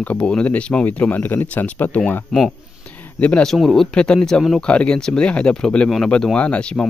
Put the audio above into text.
ka·bo, unode na·simang withdraw man·rikani chance-ba donga mo. Indiba na·song ru·utpretani ja·mano ka·rigenchimode haida problem ong·naba donga. Na·simang